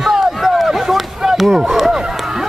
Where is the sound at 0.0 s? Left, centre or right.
Centre.